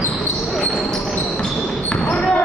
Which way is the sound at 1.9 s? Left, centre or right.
Centre.